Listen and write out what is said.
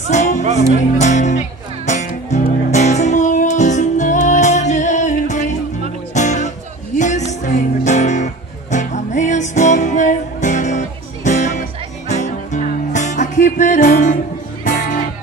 So stay. Tomorrow's another day. You stay. I may as well play. I keep it on.